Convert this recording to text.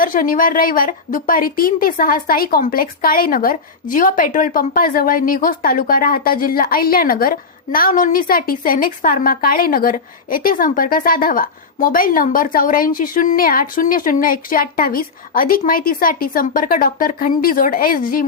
शनिवार, रविवार दुपारी 3 ते 6, साई कॉम्प्लेक्स, काळेनगर, जिओ पेट्रोल पंपाजवळ, निघोज, तालुका राहता, जिल्हा अहिल्यानगर. नाव नोंदणीसाठी सेनेक्स फार्मा, काळेनगर येथे संपर्क साधावा. Mobile number 840800128. अधिक माहितीसाठी संपर्क डॉक्टर खंडीजोड SG.